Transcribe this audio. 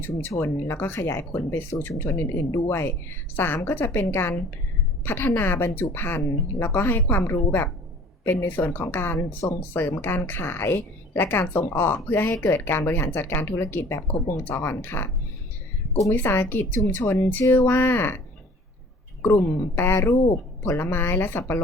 ชุมชน แล้วก็ขยายผลไปสู่ชุมชนอื่น ๆด้วย 3 ก็จะเป็นการ พัฒนาบรรจุภัณฑ์แล้วก็ให้ความรู้แบบเป็นในส่วนของการส่งเสริมการขาย และการส่งออกเพื่อให้เกิดการบริหารจัดการธุรกิจแบบครบวงจรค่ะ กลุ่มวิสาหกิจชุมชนชื่อว่า กลุ่มแปรรูปผลไม้และสับปะร